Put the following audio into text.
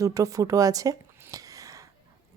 দুটো ফুটো আছে।